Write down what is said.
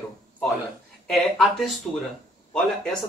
Olha, é a textura. Olha essa